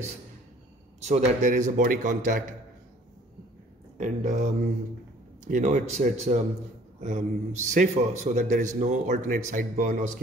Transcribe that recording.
So that there is a body contact, and you know, it's safer, so that there is no alternate side burn or skin.